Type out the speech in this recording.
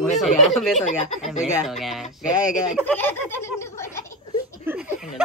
Miss हो गया, miss हो गया। अरे मिस हो गया। गया गया।